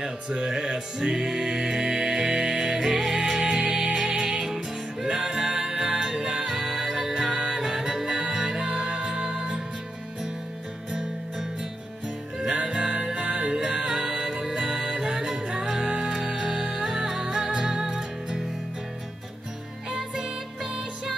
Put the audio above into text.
Herze, er singt. La la la la la la la la la. La la la la la la la la. Er sieht mich.